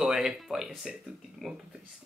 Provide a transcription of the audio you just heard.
E poi essere tutti molto tristi.